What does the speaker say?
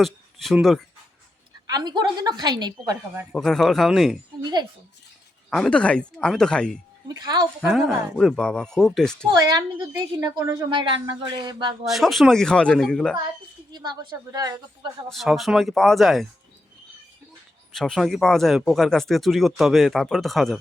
সুন্দর। আমি কোনোদিনও খাই নাই পোকার খাবার। পোকার খাবার খাওনি? তুমি খাইছো? আমি তো খাই, আমি তো খাই। তুমি খাও পোকার খাবার? হ্যাঁ, ওরে বাবা, খুব টেস্টি। কই, আমি তো দেখি না কোনো সময় রান্না করে বা ঘরে। সব সময় কি খাওয়া যায় নাকি এগুলা? পোকা, টিকটিকি, মাকড়সা ঘুরে বেড়ায়, পোকার খাবার খাও না। সব সময় কি পাওয়া যায়? সব সময় কি পাওয়া যায়? পোকার কাছ থেকে চুরি করতে হবে, তারপরে তো খাওয়া যাবে।